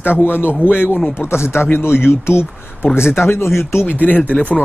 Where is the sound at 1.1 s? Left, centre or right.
Left.